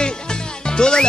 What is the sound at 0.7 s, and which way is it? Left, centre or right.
Speech, left.